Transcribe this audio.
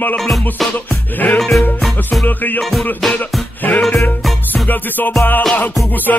Malab la musado heedhe, sulaqiyo quruxdeeda heedhe, sugaanti Soomaalaha kugu.